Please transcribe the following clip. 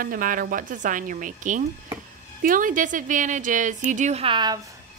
No matter what design you're making. The only disadvantage is you do have